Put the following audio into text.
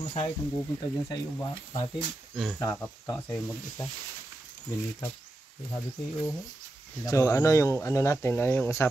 Masahe kung pupunta dyan sa iyo ba, batid. Nakakapunta ka sa iyo mag-isa. Binikap. Sabi ko, oo. So ano yung ano natin, ano yung usapan?